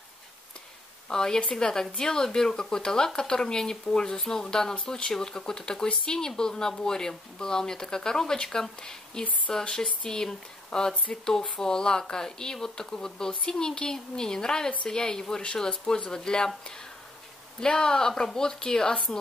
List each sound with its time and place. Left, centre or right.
1.0 s speech: centre
4.7 s speech: left